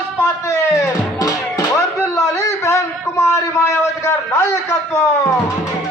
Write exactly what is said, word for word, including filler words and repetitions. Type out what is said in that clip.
Party వర్ధిల్లాలి. బెహన్ కుమారి మాయావతి గారి నాయకత్వం.